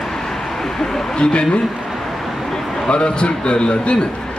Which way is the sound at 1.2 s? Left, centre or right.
Left.